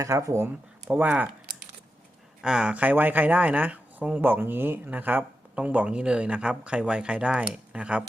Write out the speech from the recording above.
นะครับผมเพราะว่า ใครไวใครได้นะต้องบอกงี้นะครับ ต้องบอกงี้เลยนะครับ ใครไวใครได้นะครับ